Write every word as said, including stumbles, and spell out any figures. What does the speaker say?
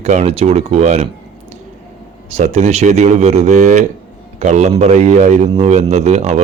കാണിച്ചു കൊടുക്കുവാനും സത്യനിഷേധികൾ വെറുതെ കള്ളം പറയുകയായിരുന്നു എന്നത് അവർ.